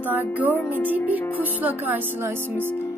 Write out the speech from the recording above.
Kadar görmediği bir kuşla karşılaşmış.